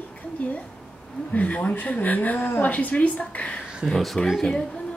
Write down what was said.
Come here. 唔愛出嚟啊！ Wow, she's really stuck. Oh, slowly can. Come here, come.